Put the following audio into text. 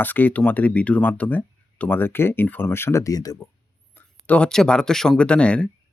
আজকেই তোমাদের এই ভিডিওর মাধ্যমে তোমাদেরকে ইনফরমেশনটা দিয়ে দেব। তো হচ্ছে ভারতের সংবিধানের